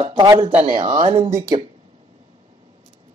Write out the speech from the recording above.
കർത്താവിൽ തന്നെ ആനന്ദിക്കും.